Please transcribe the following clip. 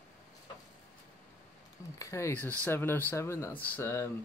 Okay, so 707, that's